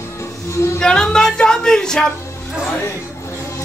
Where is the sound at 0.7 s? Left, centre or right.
Centre.